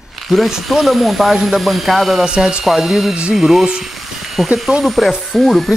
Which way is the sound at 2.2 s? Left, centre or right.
Centre.